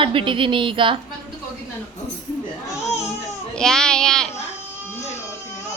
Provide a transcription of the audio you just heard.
ಮಾಡ್ಬಿಟ್ಟಿದ್ದೀನಿ ಈಗ. ಯಾ ಯಾ.